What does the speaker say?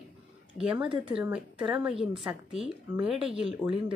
எமது திறமையின் சக்தி மேடையில் ஒளிர்ந்து.